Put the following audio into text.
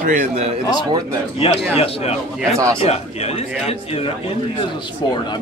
In the sport then? Yes, yeah. That's awesome. Yeah. It is a sport. I